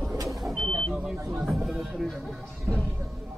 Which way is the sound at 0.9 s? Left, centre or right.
Centre.